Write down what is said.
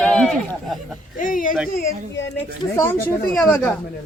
Next song shooting ಯಾವಾಗ?